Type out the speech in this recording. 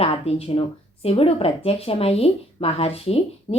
ప్రార్థించెను. శివుడు ప్రత్యక్షమయ్యి, మహర్షి, నీ